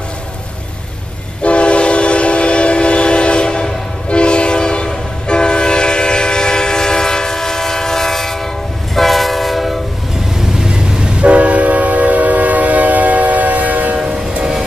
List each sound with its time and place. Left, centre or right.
1.4 s train: left; by 9.8 s centre
10.6 s vehicle: centre
11.2 s train: right
13.9 s train: centre